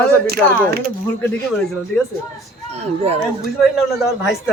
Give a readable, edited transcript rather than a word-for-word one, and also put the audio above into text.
আমি ভুলকে ঠিকই বলেছিলাম, ঠিক আছে? আমি বুঝতে পারলাম না যে আমার ভাইস্তা।